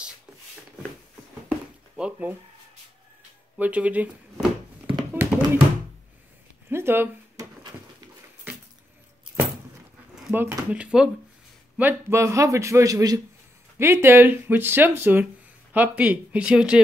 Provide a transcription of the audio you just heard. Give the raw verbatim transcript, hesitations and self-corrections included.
Bak mo. What you do? What Bak, what what what what what what Vitel with Samson happy.